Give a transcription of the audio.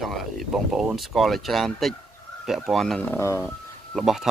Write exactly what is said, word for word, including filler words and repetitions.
ចង់ឲ្យបងប្អូនស្គាល់ឲ្យច្រើនតិចពាក់ព័ន្ធនឹងរបស់។